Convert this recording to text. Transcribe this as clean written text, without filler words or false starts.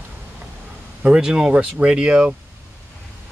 Original radio.